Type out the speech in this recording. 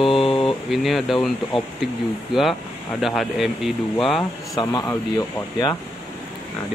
Ini ada untuk optik juga, ada HDMI 2 sama audio out ya. Nah, di